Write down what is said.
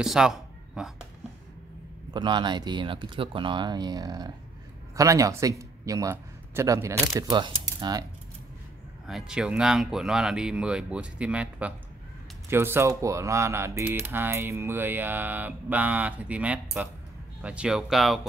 Sau. Con loa này thì là kích thước của nó khá là nhỏ xinh nhưng mà chất âm thì nó rất tuyệt vời. Đấy. Đấy, chiều ngang của loa là đi 14 cm, vâng. Chiều sâu của loa là đi 23 cm, vâng. Và chiều cao của